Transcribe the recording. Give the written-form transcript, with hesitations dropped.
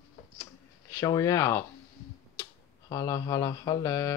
So yeah. Holla, holla, holla.